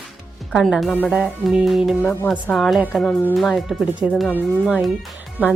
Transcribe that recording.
കണ്ട നമ്മുടെ മീനും മസാലയൊക്കെ നന്നായിട്ട് പിടിച്ചത് നന്നായി.